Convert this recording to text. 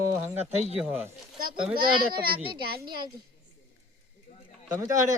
હંગા થઈ ગયો હોય. તમે તો હેડે કપૂરજી? તમે તો હેડે.